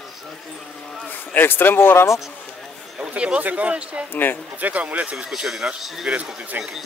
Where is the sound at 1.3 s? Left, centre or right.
Left.